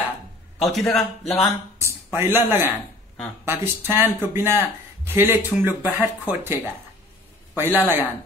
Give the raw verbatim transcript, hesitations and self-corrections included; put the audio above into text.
Cauchy देगा लगान? पहला लगान। हाँ। पाकिस्तान को बिना खेले तुम लोग बाहर खोटेगा, पहला लगान।